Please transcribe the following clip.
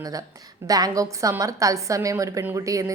Bangkok summer, തത്സമയം ഒരു പെൺകുട്ടി എന്നീ.